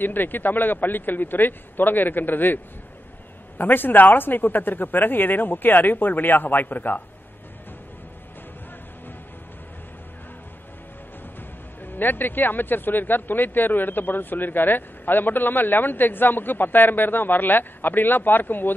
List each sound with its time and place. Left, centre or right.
0.0 s speech: left
11.8 s speech: left